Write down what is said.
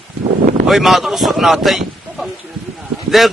Oy mahad u sugnaatay.